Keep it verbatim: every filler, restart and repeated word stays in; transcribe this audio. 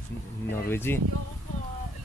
نروژی.